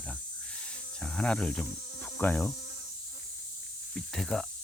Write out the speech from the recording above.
자, 하나를 좀 볼까요? 밑에가.